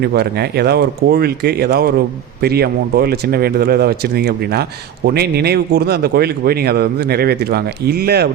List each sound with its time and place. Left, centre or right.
0.0 s speech: right